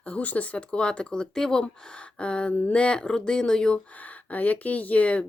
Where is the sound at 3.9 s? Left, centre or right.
Left.